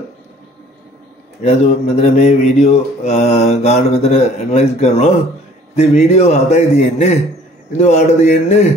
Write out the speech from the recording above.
ඊට පස්සේ මෙතන මේ වීඩියෝ ගාන මෙතන ඇනලයිස් කරනවා. ඉතින් වීඩියෝ 7යි තියෙන්නේ. ඉතින් ඔයාලට තියෙන්නේ.